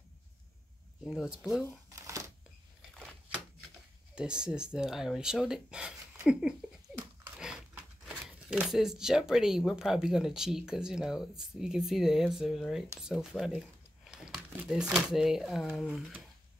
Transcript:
Even though it's blue. This is the, I already showed it. This is Jeopardy. We're probably going to cheat because, you know, you can see the answers, right? It's so funny. This is a